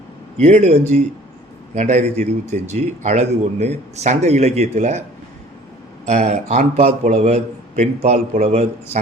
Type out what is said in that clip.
7/5/2025 அழகு 1. சங்க இலக்கியத்தில் ஆண்பால் புலவர், பெண்பால் புலவர்,